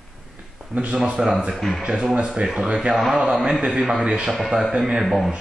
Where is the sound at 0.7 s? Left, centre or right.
Right.